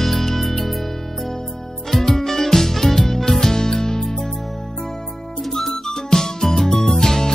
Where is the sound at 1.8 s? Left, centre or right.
Centre.